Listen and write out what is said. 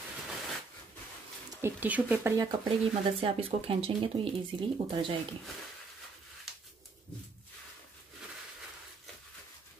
एक tissue paper या कपड़े की मदद से आप इसको खींचेंगे तो ये इजीली उतर जाएगी।